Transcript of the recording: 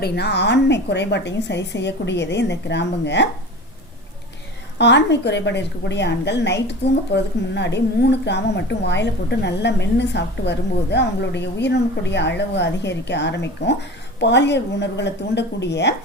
அப்படின்னா ஆண்மை குறைபாட்டையும் சரி செய்யக்கூடியது இந்த கிராம்புங்க. ஆண்மை குறைபாடு இருக்கக்கூடிய ஆண்கள் நைட்டு தூங்க போகிறதுக்கு முன்னாடி 3 கிராம்பை மட்டும் வாயில் போட்டு நல்லா மென்று சாப்பிட்டு வரும்போது அவங்களுடைய உயிரணுக்களுடைய அளவு அதிகரிக்க ஆரம்பிக்கும். பாலியல் உணர்வுகளை தூண்டக்கூடிய